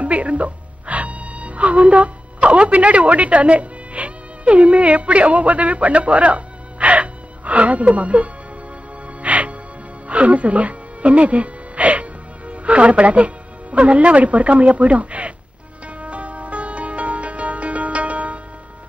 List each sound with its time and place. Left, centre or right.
0.0 s music: right
10.0 s speech: right
16.0 s music: right